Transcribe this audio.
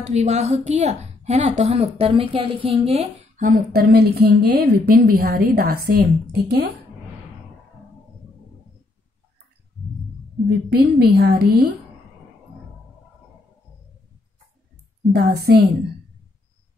विवाह किया, है ना। तो हम उत्तर में क्या लिखेंगे? हम उत्तर में लिखेंगे विपिन बिहारी दासेन, ठीक है, विपिन बिहारी दासेन।